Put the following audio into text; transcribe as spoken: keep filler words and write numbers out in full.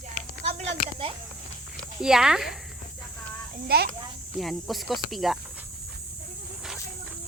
Naka-vlog ka, te? Yeah. Hindi. Yan, kuskus piga.